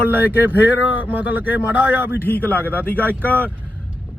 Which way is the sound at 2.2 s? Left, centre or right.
Left.